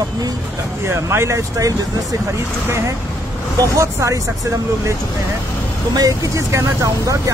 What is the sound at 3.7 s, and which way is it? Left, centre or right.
Speech, right.